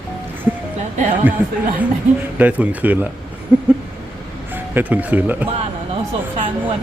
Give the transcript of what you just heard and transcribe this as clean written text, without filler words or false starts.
แล้วแต่ว่าเราซื้อร้านไหน ได้ทุนคืนละ ได้ทุนคืนละ บ้านเหรอเราส่งค่างวด